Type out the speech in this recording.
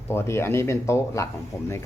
ปกติอันนี้เป็นโต๊ะหลักของผมใน